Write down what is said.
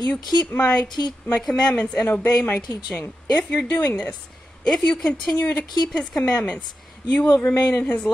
You keep my commandments and obey my teaching. If you're doing this, if you continue to keep his commandments, you will remain in his love.